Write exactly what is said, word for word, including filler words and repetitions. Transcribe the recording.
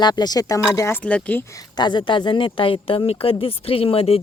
आपल्या शेतामध्ये असलं की ताजं ताजं नेता येतं. मी कधीच फ्रीजमध्ये.